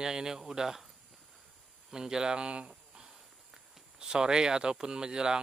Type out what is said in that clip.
Ini udah menjelang sore ataupun menjelang.